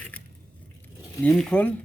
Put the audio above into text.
নিমখোল।